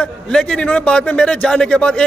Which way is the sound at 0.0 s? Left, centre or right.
Centre.